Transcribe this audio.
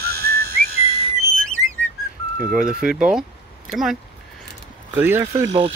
You go to the food bowl? Come on. Go to the other food bowl.